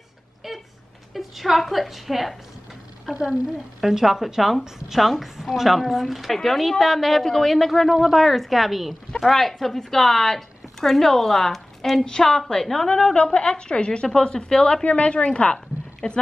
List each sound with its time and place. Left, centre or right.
0.4 s a sound: centre
1.1 s a woman's voice: centre
12.0 s a woman's voice: centre